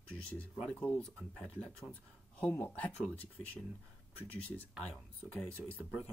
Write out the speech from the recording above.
Produces radicals, unpaired electrons. Heterolytic fission produces ions. Okay, so it's the breaking